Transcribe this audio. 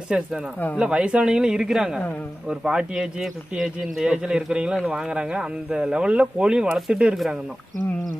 தானே. இல்ல வயசானவங்களும் இருக்கிறாங்க. ஒரு 40 ஏஜ் 50 ஏஜ் இந்த ஏஜ்ல இருக்கிறவங்களும் வந்து வாங்குறாங்க. அந்த லெவல்ல கோழியும் வளர்த்துட்டு இருக்கிறாங்க இன்னும்.